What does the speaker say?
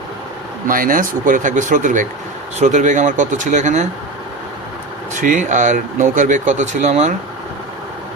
Minus উপরে থাকবে স্রোতের বেগ। স্রোতের বেগ আমার কত ছিল এখানে? 3। আর নৌকার বেগ কত ছিল আমার?